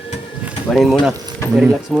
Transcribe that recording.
Banin muna. Relax muna.